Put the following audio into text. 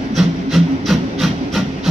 (no speech)